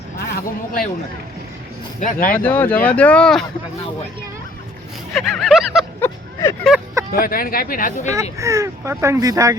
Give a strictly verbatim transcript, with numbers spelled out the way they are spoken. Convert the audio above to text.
મારે આગો મોકલાયું નથી. જવા દો, જવા દો. ના હોય તો ત્રણ કાપીને હાચું કહીજે. પતંગ થી થાકી.